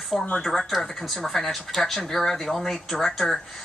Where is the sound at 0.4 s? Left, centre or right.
Centre.